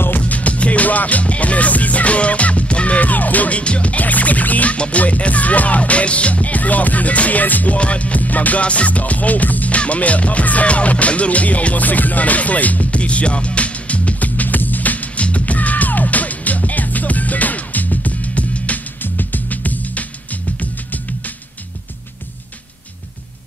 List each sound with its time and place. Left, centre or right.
0.2 s music: left